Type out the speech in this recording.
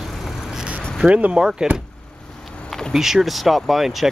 If you're in the market, be sure to stop by and check